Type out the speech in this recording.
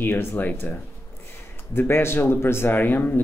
Years later. The Beja Leprosarium,